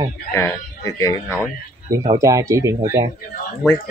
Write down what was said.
À, thì chị hỏi. Điện thoại cha, chỉ điện thoại cha. Không biết.